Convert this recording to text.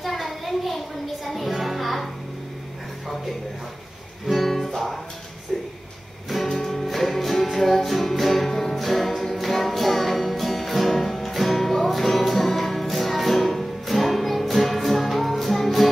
จะมาเล่นเพลงคนมีเสน่ห์นะคะ เขาเก่งเลยครับ 3 4 เธอที่เธอที่เธอที่เธอที่ โอ้ยฉันเป็นที่สอง